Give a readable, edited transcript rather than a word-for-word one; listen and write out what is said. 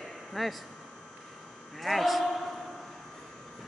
Nice. Nice.